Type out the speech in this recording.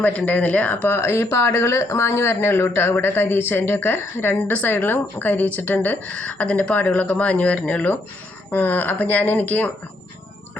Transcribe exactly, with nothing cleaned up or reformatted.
പറ്റുണ്ടായിരുന്നില്ല. അപ്പോൾ ഈ പാടുകൾ മാഞ്ഞു വരണേ ഉള്ളൂ കേട്ടോ. ഇവിടെ കരിയിച്ചതിന്റെയൊക്കെ രണ്ട് സൈഡിലും കരിയിച്ചിട്ടുണ്ട്, അതിന്റെ പാടുകളൊക്കെ മാഞ്ഞു വരണേ ഉള്ളൂ. അപ്പം ഞാൻ എനിക്ക്.